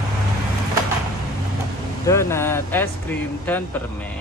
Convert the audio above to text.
Donat, es krim, dan permen.